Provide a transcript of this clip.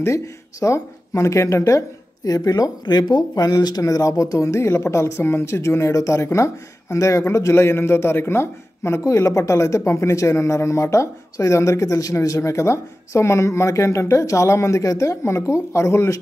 So మనకేంటంటే ఏపీలో రేపు ఫైనల్ లిస్ట్ అనేది రాబోతుంది ఇళ్ల పట్టాలకు సంబంధించి జూన్ 7వ తారీఖున. అంతేకాకుండా జూలై 8వ తారీఖున మనకు ఇళ్ల పట్టాలు అయితే పంపిణీ చేయనున్నారనమాట. సో ఇది అందరికీ తెలిసిన విషయమే కదా. సో మనకేంటంటే చాలామందికి అయితే మనకు అర్హుల లిస్ట్.